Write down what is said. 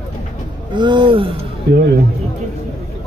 Yo'q, yo'q.